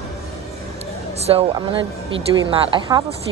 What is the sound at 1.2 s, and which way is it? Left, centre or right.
Speech, centre.